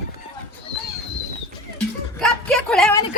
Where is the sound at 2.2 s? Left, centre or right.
Centre.